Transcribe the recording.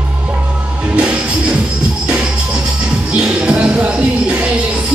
И раз, два, три,